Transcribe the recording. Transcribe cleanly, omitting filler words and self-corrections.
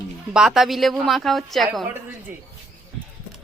বাতাবি লেবু মাখা হচ্ছে এখন।